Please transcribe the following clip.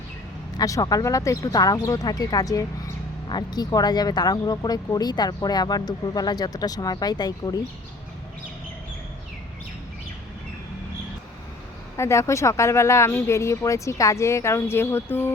আর সকালবেলা তো একটু তাড়াহুড়ো থাকে কাজের, আর কি করা যাবে, তাড়াহুড়ো করে করি, তারপরে আবার দুপুরবেলা যতটা সময় পাই তাই করি। আর দেখো সকালবেলা আমি বেরিয়ে পড়েছি কাজে, কারণ যেহেতু